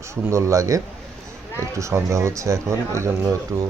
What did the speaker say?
সুন্দর লাগে। একটু সন্ধ্যা হচ্ছে এখন, এই জন্য একটু।